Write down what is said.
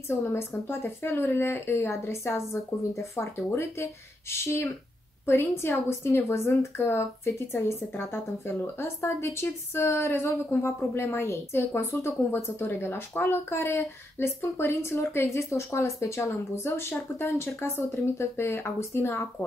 O numesc în toate felurile, îi adresează cuvinte foarte urâte și părinții Augustine, văzând că fetița este tratată în felul ăsta, decid să rezolve cumva problema ei. Se consultă cu învățătorii de la școală, care le spun părinților că există o școală specială în Buzău și ar putea încerca să o trimită pe Augustina acolo.